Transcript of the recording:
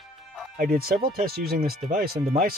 I did several tests using this device, and to my